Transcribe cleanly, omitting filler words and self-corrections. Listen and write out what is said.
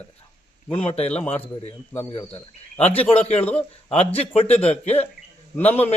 ಗುಣಮಟ್ಟ ಎಲ್ಲ ಮಾಡಿಸ್ಬೇಡಿ ಅಂತ ನಮ್ಗೆ ಹೇಳ್ತಾರೆ. ಅರ್ಜಿ ಕೊಡೋಕೆ ಹೇಳಿದ್ರು. ಅರ್ಜಿ ಕೊಟ್ಟಿದ್ದಕ್ಕೆ ನಮ್ಮ ಮೇಲೆ.